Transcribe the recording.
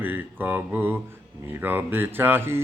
কব নীরবে চাহি।